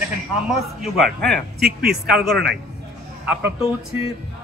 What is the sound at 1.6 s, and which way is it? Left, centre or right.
Speech, right.